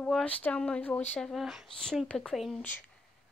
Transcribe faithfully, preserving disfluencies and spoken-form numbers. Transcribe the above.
Worst Elmo voice ever. Super cringe.